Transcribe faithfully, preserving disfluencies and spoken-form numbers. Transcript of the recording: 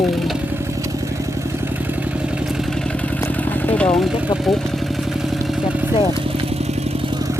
เอาไปดองจักกระปุก แซ่บๆ